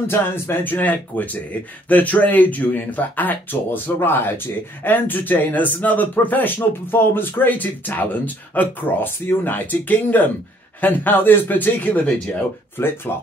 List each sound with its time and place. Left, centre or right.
0.0 s speech: left